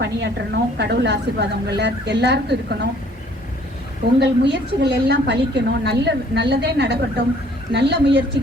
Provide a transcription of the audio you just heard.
பணியாற்றணும். கடவுள் ஆசீர்வாதம் உங்கள் எல்லாருக்கும் இருக்கணும். உங்கள் முயற்சிகள் எல்லாம் பலிக்கணும். நல்லதே நடக்கட்டும். நல்ல முயற்சி.